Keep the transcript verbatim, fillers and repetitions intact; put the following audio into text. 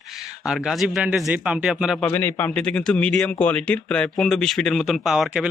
আর গাজী ব্র্যান্ডের যে পাম্পটি আপনারা পাবেন, এই পাম্পটিতে কিন্তু মিডিয়াম কোয়ালিটির প্রায় পনেরো বিশ ফিটের মতন পাওয়ার কেবল।